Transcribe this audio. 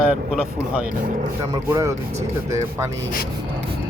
গোলাপ ফুল হয় এটাতে। এটা আমরা গোড়ায়ও দিচ্ছি যাতে পানি।